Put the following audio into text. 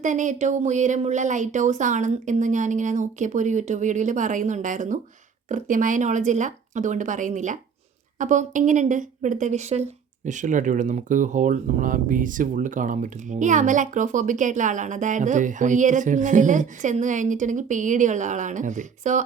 തന്നെ ഏറ്റവും ഉയരമുള്ള ലൈറ്റ് ഹൗസ് ആണ് എന്ന് ഞാനിങ്ങനെ നോക്കിയപ്പോൾ ഒരു യൂട്യൂബ് വീഡിയോയിൽ പറയുന്നുണ്ടായിരുന്നു. കൃത്യമായ നോളജ് ഇല്ല, അതുകൊണ്ട് പറയുന്നില്ല. അപ്പോൾ എങ്ങനെയുണ്ട് ഇവിടുത്തെ വിഷ്വൽ? വിഷ്വൽ അടിപൊളി. നമുക്ക് ഹോൾ നമ്മൾ ആ ബീച്ച് ഫുള്ള് കാണാൻ പറ്റും. ഈ അമൽ അക്രോഫോബിക് ആയിട്ടുള്ള ആളാണ്. അതായത് ഉയരങ്ങളിൽ ചെന്ന് കഴിഞ്ഞിട്ടുണ്ടെങ്കിൽ പേടിയുള്ള ആളാണ്. സോ.